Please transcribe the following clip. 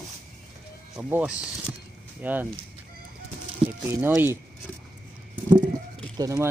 Kabos. Yan. Kay Pinoy. Ito naman.